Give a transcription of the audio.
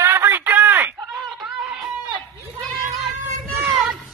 Every day!